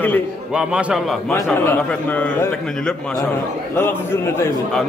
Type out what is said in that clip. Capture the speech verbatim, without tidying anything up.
Waaw, macha Allah, macha Allah, rafet na, teg nañu lépp, macha Allah. La wax ci journée tey bi? Ah.